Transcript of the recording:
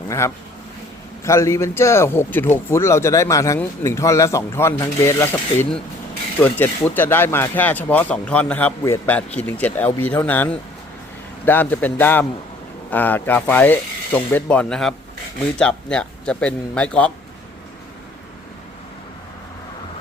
นะครับ คันรีเวนเจอร์ 6.6 ฟุต เราจะได้มาทั้ง 1 ท่อนและ 2 ท่อนทั้ง base และ spin ส่วน 7 ฟุตจะได้มาแค่เฉพาะ 2 ท่อนนะครับ weight 8-17 lb เท่านั้น ด้ามจะเป็นด้ามกาไฟทรงเบสบอลนะครับ มือจับเนี่ยจะเป็นไม้ก๊อก